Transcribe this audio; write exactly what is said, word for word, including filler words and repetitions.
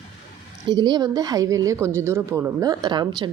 இதுலேயே வந்து ஹைவேலேயே கொஞ்சம் தூரம் போனோம்னா ராம்சண்ட்.